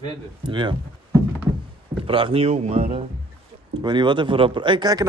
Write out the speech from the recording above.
Ja. Ik vraag niet hoe, maar ik weet niet wat er voor rapper. Hey, kijk.